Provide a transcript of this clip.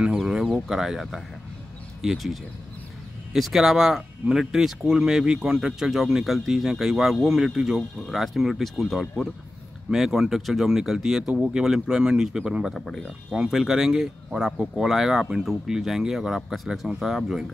हो रहा है वो कराया जाता है। ये चीज़ है। इसके अलावा मिलिट्री स्कूल में भी कॉन्ट्रेक्चुअल जॉब निकलती है कई बार। वो मिलिट्री जॉब राष्ट्रीय मिलिट्री स्कूल धौलपुर में कॉन्ट्रेक्चुअल जॉब निकलती है तो वो केवल एम्प्लॉयमेंट न्यूज़पेपर में पता पड़ेगा। फॉर्म फिल करेंगे और आपको कॉल आएगा, आप इंटरव्यू के लिए जाएंगे, अगर आपका सिलेक्शन होता है आप ज्वाइन।